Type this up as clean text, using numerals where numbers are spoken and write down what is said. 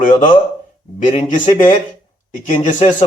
Oluyordu. Birincisi 1, ikincisi 0.